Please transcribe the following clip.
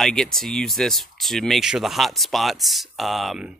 I get to use this to make sure the hot spots